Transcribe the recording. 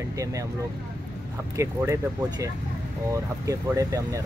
घंटे में हम लोग हबके घोड़े पे पहुँचे और हबके घोड़े पे हमने।